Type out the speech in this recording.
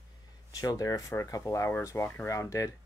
Chilled there for a couple hours, walking around, did.